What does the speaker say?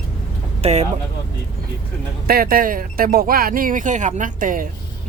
แต่ แล้วก็ดีดดีดขึ้นแล้วก็ แต่บอกว่านี่ไม่เคยขับนะ แต่